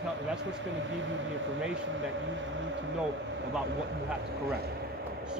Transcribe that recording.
That's what's going to give you the information that you need to know about what you have to correct.